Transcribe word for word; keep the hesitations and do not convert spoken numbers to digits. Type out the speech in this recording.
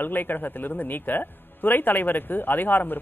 பல்கலைக்கழகத்திலிருந்து நீக்க துறை தலைவருக்கு அதிகாரம்.